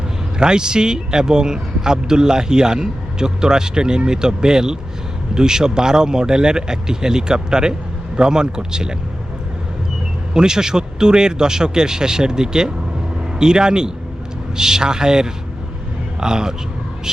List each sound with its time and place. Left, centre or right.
0.3 s speech: centre
10.3 s speech: centre